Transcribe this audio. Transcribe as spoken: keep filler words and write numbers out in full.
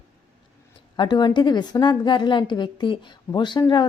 అటువంటిది విశ్వనాథ్ గారి లాంటి వ్యక్తి భూషణ్ రావు.